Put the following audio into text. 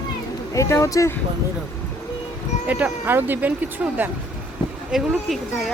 এটা হচ্ছে, এটা আরও দিবেন কিছু দেন। এগুলো কি ভাইয়া?